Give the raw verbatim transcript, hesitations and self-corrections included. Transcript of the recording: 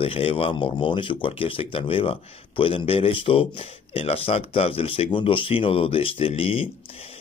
De Jehová, mormones o cualquier secta nueva. Pueden ver esto en las actas del segundo sínodo de Estelí.